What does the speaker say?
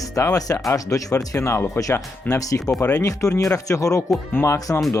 Дісталася аж до чвертьфіналу, хоча на всіх попередніх турнірах цього року максимум до